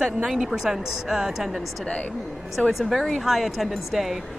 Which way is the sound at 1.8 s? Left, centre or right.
Left.